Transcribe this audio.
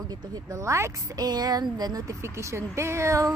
Forget to hit the likes and the notification bell.